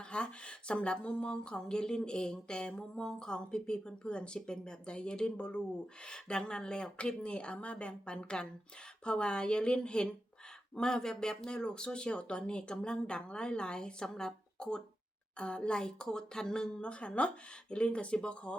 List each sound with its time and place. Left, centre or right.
0.0 s speech: left
16.9 s speech: left